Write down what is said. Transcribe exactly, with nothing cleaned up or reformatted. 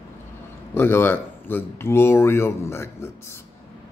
Look at that, the glory of magnets.